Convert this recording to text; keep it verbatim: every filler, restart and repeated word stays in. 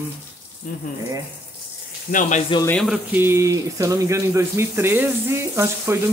Uhum. É. Não, mas eu lembro que, se eu não me engano, em dois mil e treze, acho que foi.